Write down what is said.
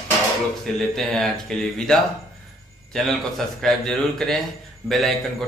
आप लोग से लेते हैं आज के लिए विदा। चैनल को सब्सक्राइब जरूर करें, बेल आइकन को।